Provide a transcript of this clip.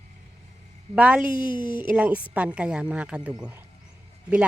Bali, ilang span kaya mga kadugo?